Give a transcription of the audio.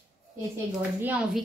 E se gard li anvi.